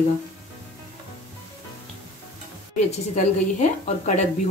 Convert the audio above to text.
भी अच्छे से तल गई है और कड़क भी।